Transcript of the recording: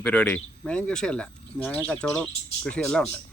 പരിപാടി? മെയിൻ കൃഷിയല്ല, ഞാൻ കച്ചവടവും കൃഷിയെല്ലാം ഉണ്ട്.